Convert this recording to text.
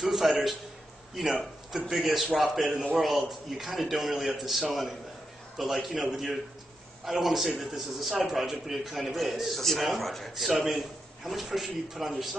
Foo Fighters, you know, the biggest rock band in the world, you kind of don't really have to sell anything. But like, you know, with your, I don't want to say that this is a side project, but it kind of is, you It is a side know? So project, yeah. I mean, how much pressure do you put on yourself?